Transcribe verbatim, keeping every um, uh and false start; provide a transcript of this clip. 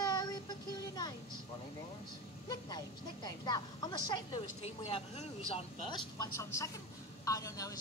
Very peculiar names. Funny names? Nicknames, nicknames. Now, on the Saint Louis team, we have Who's on first, what's on second. I don't know is